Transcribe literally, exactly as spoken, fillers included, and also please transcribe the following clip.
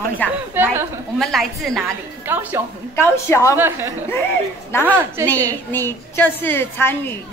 问一下，来，我们来自哪里？高雄。高雄。然后你你就是参与。